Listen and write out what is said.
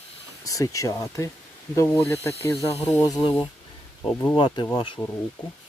Сичати доволі таки загрозливо, оббивати вашу руку.